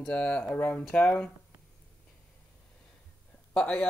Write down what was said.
around town. But I